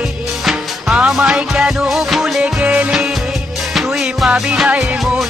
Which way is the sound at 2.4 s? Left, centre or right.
Centre.